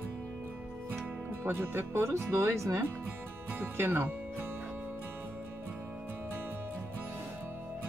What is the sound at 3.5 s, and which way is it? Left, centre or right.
Speech, right.